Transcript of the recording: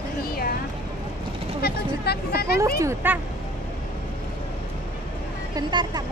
Iya. 1 juta gimana 10 juta. Bentar tak.